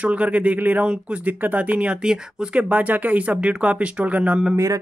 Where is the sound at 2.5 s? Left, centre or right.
Right.